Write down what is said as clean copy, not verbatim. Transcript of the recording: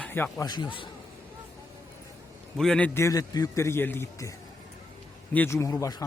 Yaklaşıyoruz. Buraya ne devlet büyükleri geldi gitti. Ne Cumhurbaşkanı.